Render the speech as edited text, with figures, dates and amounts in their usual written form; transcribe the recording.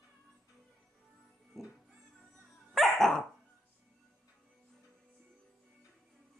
(no speech)